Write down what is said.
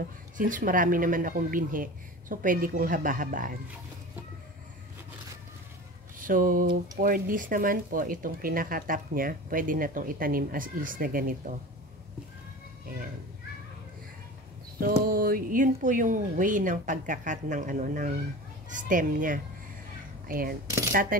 Since marami naman akong binhi, so pwede kong haba-habaan. So, for this naman po, itong pinaka-top niya, pwede na itong itanim as is na ganito. Ayan. So, yun po yung way ng pagka-cut ng stem niya. Ayan. Tatanim.